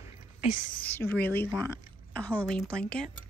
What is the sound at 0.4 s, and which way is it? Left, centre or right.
Speech, left.